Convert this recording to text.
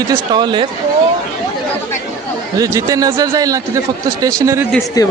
किती स्टॉल आहेत, म्हणजे जिथे नजर जाईल ना तिथे फक्त स्टेशनरीच दिसते.